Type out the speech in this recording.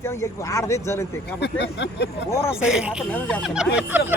ఆడదే జరుగుతాయి కాబట్టి బోరా సైడ్ మాత్రం నిజం చేస్తున్నా.